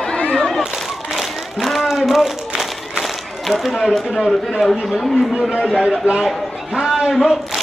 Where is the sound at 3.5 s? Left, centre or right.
Centre.